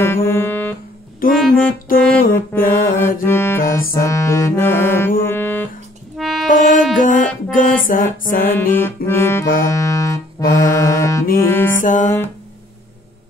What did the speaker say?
हो, तुम तो प्यार का सपना हो। पा गा गा सा सा नी नी पा पा नी सा।